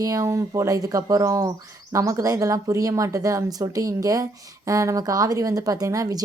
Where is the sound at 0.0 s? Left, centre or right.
Right.